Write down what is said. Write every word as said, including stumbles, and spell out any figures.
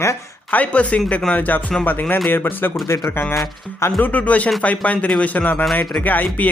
Hyper sink technology ஆப்ஷனும் பார்த்தீங்கன்னா இந்த இயர்பட்ஸில் கொடுத்துட்டு இருக்காங்க. And Bluetooth version five point three version run ஆகிட்டு இருக்கு. ஐபி.